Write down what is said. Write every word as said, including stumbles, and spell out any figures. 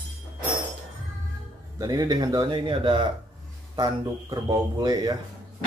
Dan ini di handle-nya ini ada tanduk kerbau bule ya.